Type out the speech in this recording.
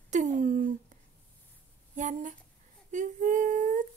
ตึง ยันนะ